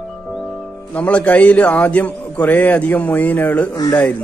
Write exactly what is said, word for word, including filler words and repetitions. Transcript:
നമ്മളെ കയ്യിൽ ആദ്യം കുറേ അധികം മൊയ്നകൾ ഉണ്ടായിരുന്നു.